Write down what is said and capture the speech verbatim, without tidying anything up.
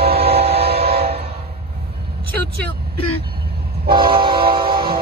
Choo choo.